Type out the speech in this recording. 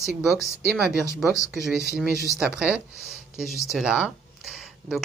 Box et ma Birchbox que je vais filmer juste après, qui est juste là. Donc